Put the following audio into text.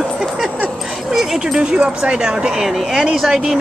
We introduce you upside down to Annie. Annie's ID